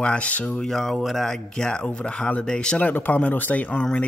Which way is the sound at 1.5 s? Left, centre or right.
Centre.